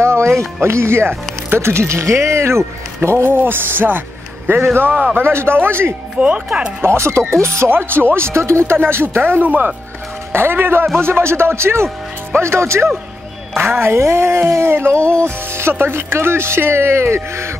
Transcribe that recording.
Hein? Olha, tanto de dinheiro. Nossa. E aí, menor, vai me ajudar hoje? Vou, cara. Nossa, eu tô com sorte hoje, todo mundo tá me ajudando, mano. Ei, menor, você vai ajudar o tio? Vai ajudar o tio? Aê, nossa, tá ficando cheio.